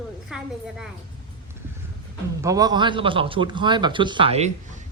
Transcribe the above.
ข้างหนึ่งก็ได้ เพราะว่าเขาให้เรามาสองชุดเขาให้แบบชุดใส